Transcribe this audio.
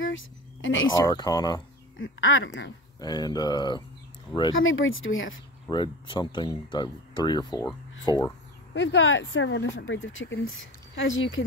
And Eastern Araucana. I don't know. And red. How many breeds do we have? Red something, like 3 or 4. 4. We've got several different breeds of chickens, as you can